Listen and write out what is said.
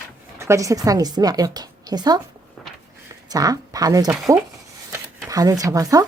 두 가지 색상이 있으면 이렇게 해서 자, 반을 접고 반을 접어서.